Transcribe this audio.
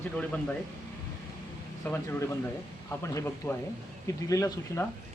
डोळे बंद आहेत, सर्वांचे डोळे बंद आहेत. आपण हे बघतो आहे की दिलेल्या सूचना.